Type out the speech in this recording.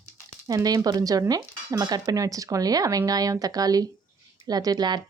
வெந்தயம் பொரிஞ்ச உடனே நம்ம கட் பண்ணி வச்சுருக்கோம் இல்லையா வெங்காயம், தக்காளி எல்லாத்தையும் இதில் ஆட்.